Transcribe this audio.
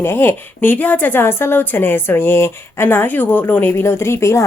နဲ့နည်းပြကြာကြာဆက်လုပ်ချင်တယ်ဆိုရင်အနားယူဖို့လိုနေပြီလို့သတိပေးလာ။